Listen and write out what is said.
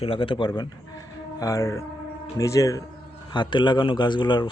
লাগাতে পারবেন। আর নিজের হাতে লাগানো গাছগুলোর।